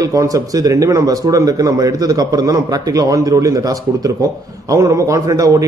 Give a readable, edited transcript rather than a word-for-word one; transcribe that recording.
Concepts இது ரெண்டுமே நம்ம ஸ்டூடெண்ட்டுக்கு நம்ம எடுத்ததுக்கு அப்புறம் தான் நம்ம ப்ராக்டிகலா ஆன் the ரோட்ல இந்த டாஸ்க் கொடுத்துருக்கோம். அவங்க ரொம்ப கான்ஃபிடென்ட்டா ஓட்டி.